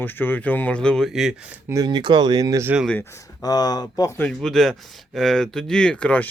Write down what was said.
Що ви в цьому, можливо, і не вникали, і не жили. А пахнуть буде тоді краще.